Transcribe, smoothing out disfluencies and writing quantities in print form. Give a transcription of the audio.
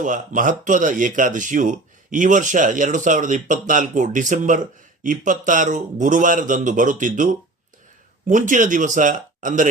ಮಹತ್ವದ ಏಕಾದಶಿಯು ಈ ವರ್ಷ 2024 ಡಿಸೆಂಬರ್ 26 ಗುರುವಾರದಂದು ಬರುತ್ತಿದ್ದು, ಮುಂಚಿನ ದಿವಸ ಅಂದರೆ.